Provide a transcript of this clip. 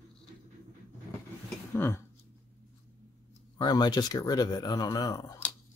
Or I might just get rid of it. I don't know.